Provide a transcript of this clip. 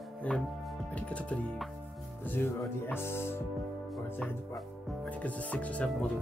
I think it's up to the 0 or the S or Z, but I think it's the 6 or 7 model.